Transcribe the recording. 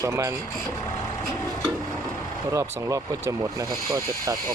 ประมาณ รอบสองรอบก็จะหมดนะครับ ก็จะตักออก